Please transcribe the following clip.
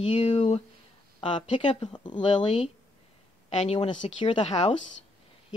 You pick up Lily and you want to secure the house.